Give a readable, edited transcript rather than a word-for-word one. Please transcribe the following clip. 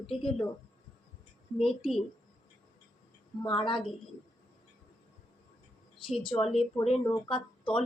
ঘটে গেল, মেয়েটি মারা গেলেন। সে জলে পড়ে নৌকার তলে।